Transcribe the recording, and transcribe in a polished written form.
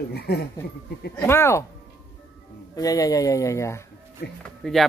Smile. Yeah. Yeah.